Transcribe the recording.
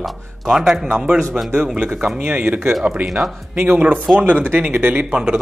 Contact numbers வந்து உங்களுக்கு கம்மியாக இருக்குது அப்படின்னா நீங்கள் உங்களோட ஃபோனில் இருந்துட்டே நீங்கள் டெலீட் பண்ணுறதும்.